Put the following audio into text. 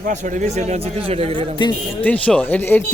500 টাকা বেশি, আনছি 300 টাকা। 300।